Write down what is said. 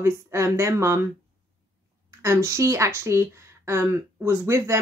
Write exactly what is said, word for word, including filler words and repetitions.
Um, their mum, um, she actually um, was with them.